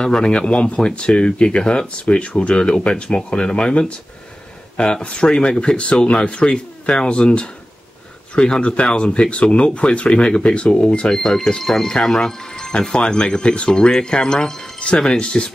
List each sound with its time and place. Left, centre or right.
0.0 s speech: centre
11.1 s speech: centre
14.8 s speech: left